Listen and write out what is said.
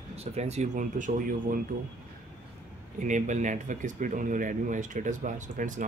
So friends, you want to enable network speed on your Redmi mobile status bar. So friends, now.